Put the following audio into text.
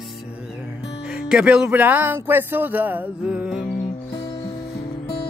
Cabelo branco é saudade.